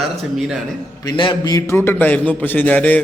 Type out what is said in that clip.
ചെമ്മീനാണ്. പിന്നെ ബീട്രൂട്ട് ഉണ്ടായിരുന്നു, പക്ഷേ ഞാൻ